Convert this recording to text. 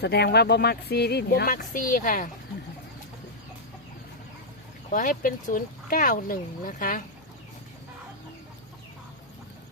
แสดงว่าบ่มักซีดิ เนาะ บมักซีค่ะ ขอให้เป็น091นะคะ